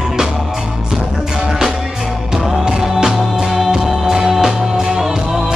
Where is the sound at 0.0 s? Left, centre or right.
Centre.